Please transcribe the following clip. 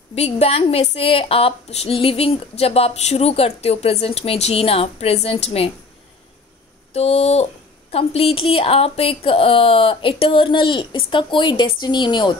Big bang में से आप लिविंग जब आप शुरू करते हो प्रेजेंट में जीना, प्रेजेंट में, तो कंप्लीटली आप एक इटर्नल, इसका कोई डेस्टिनी नहीं होता।